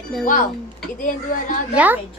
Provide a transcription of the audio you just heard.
Wow, it didn't do a lot of damage.